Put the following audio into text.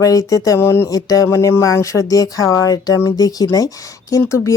বাড়িতে তেমন এটা মানে মাংস দিয়ে খাওয়া এটা আমি দেখি নাই, কিন্তু।